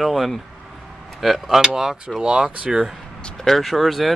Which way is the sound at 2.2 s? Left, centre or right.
Right.